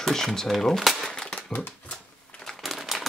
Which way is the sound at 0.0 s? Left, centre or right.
Centre.